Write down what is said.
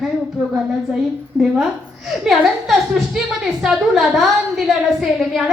काय उपयोगाला जाईल देवा? मी अनंत सृष्टीमध्ये साधूला दान दिलं नसेल, मी.